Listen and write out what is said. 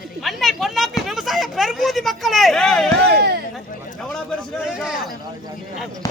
மண்ணை பொன்னாக்கு விவசாய பெரும்பூதி மக்களே. எவ்வளவு பெருசு?